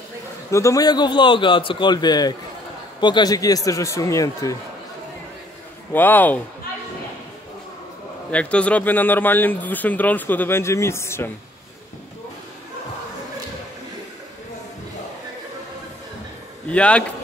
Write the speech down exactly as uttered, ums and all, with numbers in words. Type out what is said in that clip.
No do mojego vloga, cokolwiek. Pokaż, jaki jesteś osiągnięty. Wow. Jak to zrobię na normalnym dłuższym drążku, to będzie mistrzem. Jak